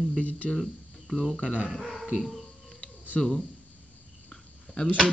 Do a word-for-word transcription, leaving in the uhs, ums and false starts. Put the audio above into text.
Digital clock alarm. Okay, so I will show.